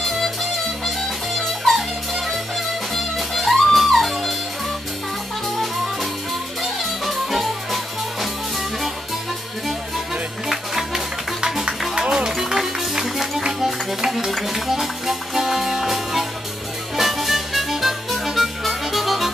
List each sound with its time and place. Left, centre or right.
0.0 s music: centre
6.6 s music: centre
10.5 s music: centre